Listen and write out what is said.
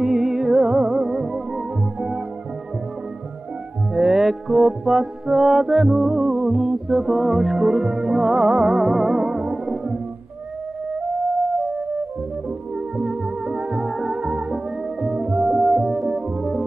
E c' 'o passato nun se po' scurdà.